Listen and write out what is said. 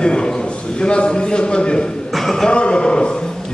Один вопрос. 12 поддержки. Второй вопрос.